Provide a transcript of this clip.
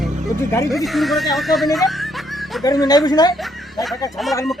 তোর গাড়ি যদি চুরি করে, অবস্থা হবে না রে? তোর গাড়ি মুই নাই বসি নাই, নাই থাকা ঝামেলা হল।